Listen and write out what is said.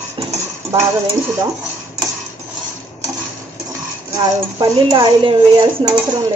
బాగా వేయించుదాం. పల్లీల్లో ఆయిల్ ఏమి వేయాల్సిన అవసరం లేదు.